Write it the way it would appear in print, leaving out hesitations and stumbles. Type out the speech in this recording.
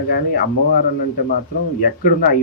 కానీ అమ్మవారు అని అంటే మాత్రం ఎక్కడున్నా.